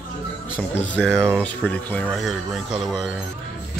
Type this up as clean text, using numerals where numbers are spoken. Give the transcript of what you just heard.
Some gazelles, pretty clean right here, the green colorway.